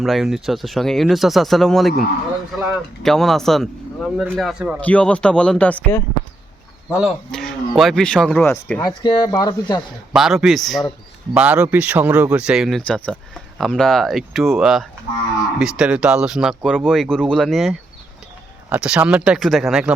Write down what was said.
আমরা ইউনুস চাচার সঙ্গে। ইউনুস চাচা, আসসালামু আলাইকুম। ওয়ালাইকুম সালাম। কেমন আছেন? আলহামদুলিল্লাহ, আছে ভালো। কি অবস্থা বলেন তো আজকে? ভালো। কয় পিস সংগ্রহ আজকে? আজকে 12 পিস আছে। 12 পিস? 12 পিস। 12 piece সংগ্রহ করছে ইউনুস চাচা। আমরা একটু বিস্তারিত আলোচনা করব এই গরুগুলা নিয়ে। আচ্ছা, সামনেরটা একটু দেখান, এক।